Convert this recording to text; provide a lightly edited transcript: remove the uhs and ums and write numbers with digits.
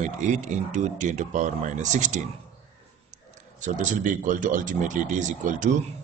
8 into 10 to the power minus 16. So this will be equal to, ultimately it is equal to